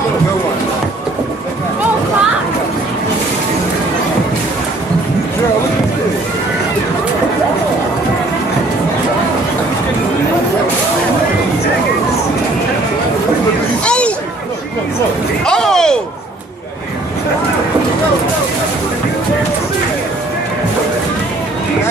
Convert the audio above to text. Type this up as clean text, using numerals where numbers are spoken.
Good one. Oh, girl, look at this. Oh! Oh!